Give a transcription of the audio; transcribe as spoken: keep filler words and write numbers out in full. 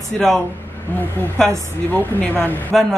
Tsirawo mukupa zivo kune vanhu vanhu.